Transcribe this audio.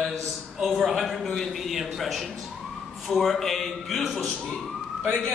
Over 100 million media impressions for a beautiful suite. But again,